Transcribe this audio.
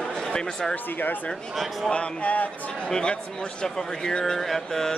Famous RC guys there. We've got some more stuff over here at the